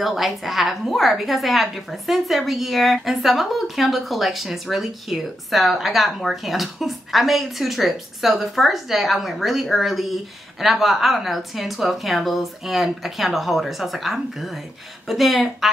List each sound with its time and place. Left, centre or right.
0.0 s a woman's voice: centre